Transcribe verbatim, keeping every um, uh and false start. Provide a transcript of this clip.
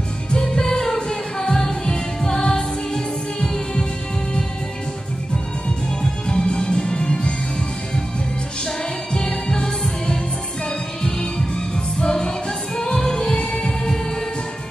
Теперь убегание власти сил. Утешает тех, кто сердце скорбит, Слово Господне.